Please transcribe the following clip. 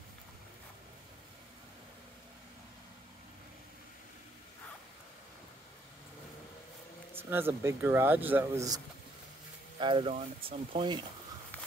This one has a big garage that was added on at some point.